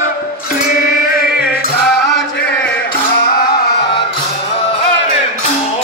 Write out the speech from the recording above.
લીધા છે હાથ.